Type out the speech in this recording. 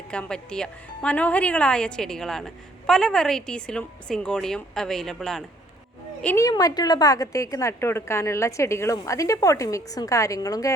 പറ്റിയ മനോഹരികളായ ചെടികളാണ്. പല വെറൈറ്റീസിലും സിങ്കോണിയം അവൈലബിൾ ആണ്. ഇനിയും മറ്റുള്ള ഭാഗത്തേക്ക് നട്ടുകൊടുക്കാനുള്ള ചെടികളും അതിന്റെ പോട്ടി മിക്സും കാര്യങ്ങളും.